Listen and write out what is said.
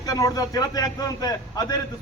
ನೋಡಿದ್ರೆ ಚಿರತೆ ಆಗ್ತದಂತೆ. ಅದೇ ರೀತಿ.